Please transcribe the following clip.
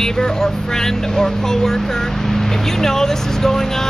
Neighbor or friend or coworker, if you know this is going on,